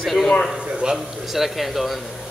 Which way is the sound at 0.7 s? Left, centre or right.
Right.